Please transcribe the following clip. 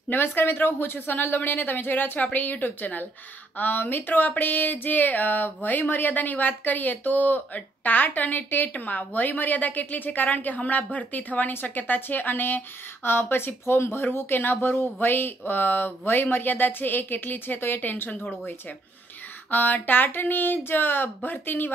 નમસ્કાર મિત્રો, હું છું સોનલ દમણી અને તમે જોઈ રહ્યા છો આપણી યુટ્યુબ ચેનલ. મિત્રો, આપણે જે વય મર્યાદાની વાત કરીએ તો ટાટ અને ટેટમાં વય મર્યાદા કેટલી છે? કારણ કે હમણાં ભરતી થવાની શક્યતા છે અને પછી ફોર્મ ભરવું કે ન ભરવું, વય મર્યાદા છે એ કેટલી છે, તો એ ટેન્શન થોડું હોય છે. ટાટની જ ભરતીની.